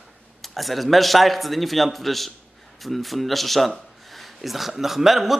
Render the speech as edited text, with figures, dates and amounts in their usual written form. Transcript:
אז ער איז מער שייך צו די ענין פון יום טוב ראשון, פון ראש השנה, איז נאך מער.